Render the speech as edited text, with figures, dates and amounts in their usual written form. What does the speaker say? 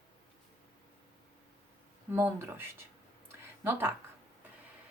Mądrość. No tak.